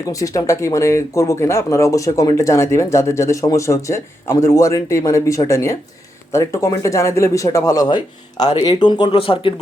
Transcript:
এরকম সিস্টেমটা কি মানে করবো কিনা আপনারা অবশ্যই কমেন্টে জানিয়ে দিবেন। যাদের যাদের সমস্যা হচ্ছে আমাদের ওয়ারেন্টি মানে বিষয়টা নিয়ে, তার একটু কমেন্টে জানিয়ে দিলে বিষয়টা ভালো হয়। আর এই tone control circuit.